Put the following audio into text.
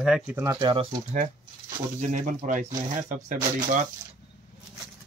है, कितना प्यारा सूट है और रिजनेबल प्राइस में है। सबसे बड़ी बात।